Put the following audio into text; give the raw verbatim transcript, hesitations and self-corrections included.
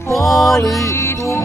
Полі.